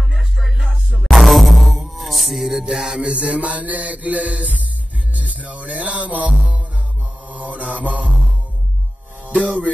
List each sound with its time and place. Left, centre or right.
0.6 s music: right
1.0 s music: centre
2.6 s mantra: centre; by 4.6 s right
5.1 s music: right
7.2 s mantra: right
9.2 s music: right